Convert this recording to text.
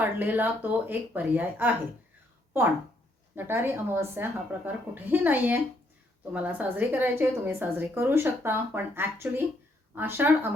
काढलेला तो एक पर्याय आहे. पण गटारी अमावस्या हा प्रकार कुठेही नाही आहे. तुम्हाला साजरी करायची आहे, तुम्ही साजरी करू शकता. पण ॲक्च्युली आषाढ.